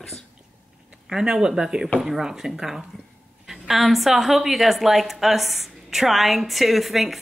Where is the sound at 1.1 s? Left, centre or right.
Centre.